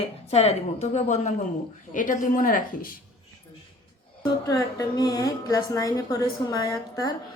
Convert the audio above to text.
ছাইড়া দিব, তোকে বদনাম করবো, এটা তুই মনে রাখিস। ছোট্ট একটা মেয়ে ক্লাস 9-এ পড়ে, সুমাইয়া আক্তার।